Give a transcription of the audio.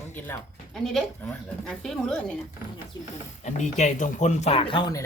กินแล้ว อันนี้เด้ เอามาเลย อ่ะซีมึงด้วยนี่นะอยากกินตัวนี้ อันดีใจตรงคนฝากเข้าเนี่ย.